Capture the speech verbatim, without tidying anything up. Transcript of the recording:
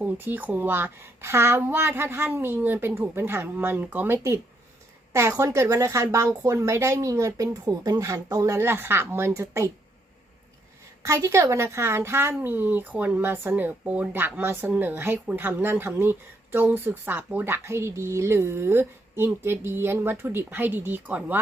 คงที่คงวา ถามว่าถ้าท่านมีเงินเป็นถุงเป็นถังมันก็ไม่ติด แต่คนเกิดวันอังคารบางคนไม่ได้มีเงินเป็นถุงเป็นถังตรงนั้นแหละค่ะ มันจะติด ใครที่เกิดวันอังคารถ้ามีคนมาเสนอ product มาเสนอให้คุณทำนั่นทำนี่ จงศึกษา product ให้ดีๆ หรือ ingredient วัตถุดิบให้ดีๆ ก่อนว่า